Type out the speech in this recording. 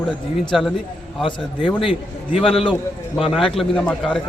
కూడా దీవించాలని ఆ దేవుని దీవెనలు మా నాయకుల మీద, మా కార్యకర్తల.